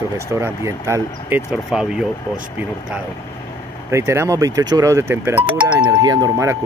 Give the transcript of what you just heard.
Gestor ambiental Héctor Fabio Ospino Hurtado. Reiteramos, 28 grados de temperatura, energía normal.